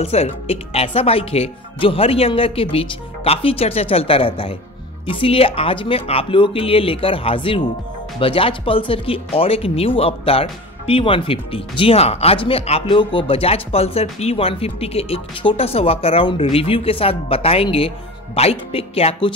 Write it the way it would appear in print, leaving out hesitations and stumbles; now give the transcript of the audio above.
Pulsar एक ऐसा bike है जो हर यंगर के बीच काफ़ी चर्चा चलता रहता है, इसीलिए आज मैं आप लोगों के लिए लेकर हाजिर हूँ बजाज पल्सर की और एक न्यू अवतार P150। जी हाँ, आज मैं आप लोगों को बजाज पल्सर P150 के एक छोटा सा walk around review के साथ बताएंगे बाइक पे क्या कुछ।